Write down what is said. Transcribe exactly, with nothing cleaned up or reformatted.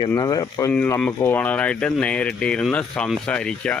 അപ്പം നമുക്ക് ഓണറായിട്ട് നേരിട്ട് ഇരുന്ന് സംസാരിക്കാം.